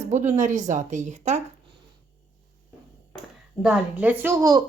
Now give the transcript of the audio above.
Буду нарізати їх, так? Далі, для цього.